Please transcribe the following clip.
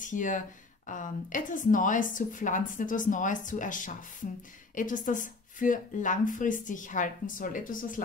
Hier etwas Neues zu pflanzen, etwas Neues zu erschaffen, etwas, das für langfristig halten soll, etwas, was